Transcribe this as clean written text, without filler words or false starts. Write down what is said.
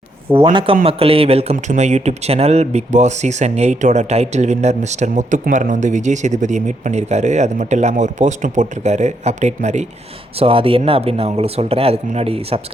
வணக்கம் மக்களே, welcome to my YouTube channel. Bigg Boss season 8ஓட title winner mister Muthukumaran வந்து Vijay சேதுபதியை meet பண்ணியிருக்காரு. அது மட்டும் இல்லாமல் ஒரு போஸ்ட்டும் போட்டிருக்காரு அப்டேட் மாதிரி. ஸோ அது என்ன அப்படின்னு நான் உங்களுக்கு சொல்கிறேன். அதுக்கு முன்னாடி சப்ஸ்கிரைப்.